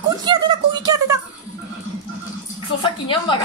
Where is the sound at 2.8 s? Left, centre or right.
Centre.